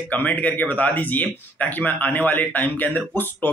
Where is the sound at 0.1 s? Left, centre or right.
Left.